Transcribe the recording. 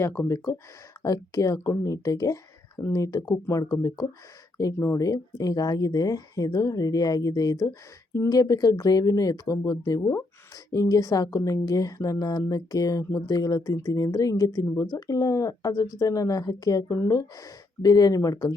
ಹಾಕ್ಕೊಬೇಕು. ಅಕ್ಕಿ ಹಾಕ್ಕೊಂಡು ನೀಟಾಗಿ ಕುಕ್ ಮಾಡ್ಕೊಬೇಕು. ಈಗ ನೋಡಿ, ಈಗ ಆಗಿದೆ, ಇದು ರೆಡಿ ಆಗಿದೆ. ಇದು ಹಿಂಗೆ ಬೇಕಾದ್ರೆ ಗ್ರೇವಿನೂ ಎತ್ಕೊಬೋದು ನೀವು. ಹಿಂಗೆ ಸಾಕು ನನಗೆ, ನನ್ನ ಅನ್ನಕ್ಕೆ ಮುದ್ದೆಗೆಲ್ಲ ತಿಂತೀನಿ ಅಂದರೆ ಹಿಂಗೆ ತಿನ್ಬೋದು. ಇಲ್ಲ ಅದ್ರ ಜೊತೆ ನಾನು ಅಕ್ಕಿ ಹಾಕ್ಕೊಂಡು ಬಿರಿಯಾನಿ ಮಾಡ್ಕೊತೀನಿ.